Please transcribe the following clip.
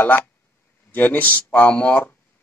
Jenis pamor.